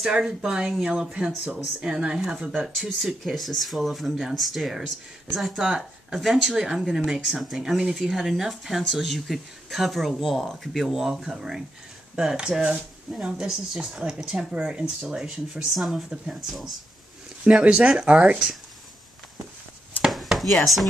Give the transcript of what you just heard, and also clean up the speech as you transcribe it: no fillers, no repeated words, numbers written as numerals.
Started buying yellow pencils, and I have about 2 suitcases full of them downstairs, as I thought, eventually I'm going to make something. I mean, if you had enough pencils, you could cover a wall. It could be a wall covering. But, you know, this is just like a temporary installation for some of the pencils. Now, is that art? Yes, and